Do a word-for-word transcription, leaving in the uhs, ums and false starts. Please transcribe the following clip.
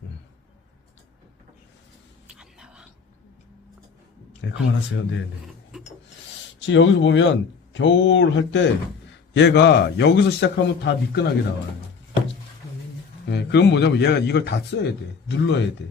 안 나와. 네, 그만하세요. 네, 네. 지금 여기서 보면 겨울 할 때 얘가 여기서 시작하면 다 미끈하게 나와요. 네, 그럼 뭐냐면 얘가 이걸 다 써야 돼. 눌러야 돼.